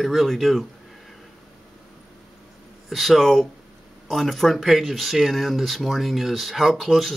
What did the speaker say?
They really do. So on the front page of CNN this morning is how close